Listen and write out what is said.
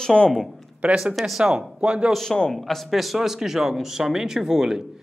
Somo, presta atenção, quando eu somo as pessoas que jogam somente vôlei